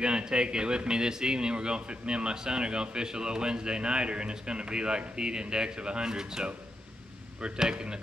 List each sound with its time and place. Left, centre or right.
0.0 s speech: right